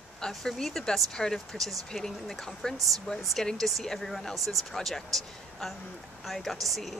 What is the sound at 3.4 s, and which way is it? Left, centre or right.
Speech, centre.